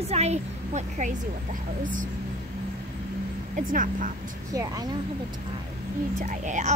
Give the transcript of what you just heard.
I went crazy with the hose. It's not popped. Here, I know how to tie. You tie it.